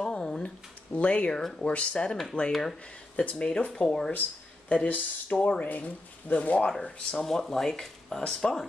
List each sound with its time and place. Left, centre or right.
0.0 s a sound: centre
0.9 s speech: left
1.3 s speech: centre
1.7 s speech: centre
2.5 s speech: centre
3.2 s speech: centre
6.8 s speech: centre